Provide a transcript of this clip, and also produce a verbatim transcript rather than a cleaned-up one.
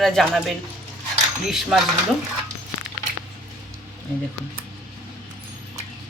জানাবেন ইলিশ মাছগুলো। এই দেখুন।